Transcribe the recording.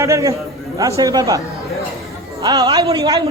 அப்படியே இருங்க. ராஜசேகர் பாப்பா. வாய் முடிங்க, வாய்.